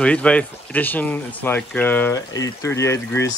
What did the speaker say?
Heatwave edition, it's like 38 degrees.